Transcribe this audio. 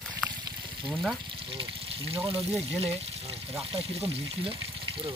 সুমন না, তুমি যখন ওদিকে গেলে রাস্তায় কিরকম ভিড় ছিল? ওরে।